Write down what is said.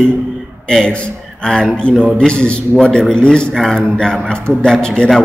And you know, this is what they released, and I've put that together.